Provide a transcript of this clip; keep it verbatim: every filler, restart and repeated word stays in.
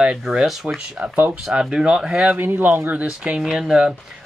Dress, which, uh, folks, I do not have any longer. This came in uh,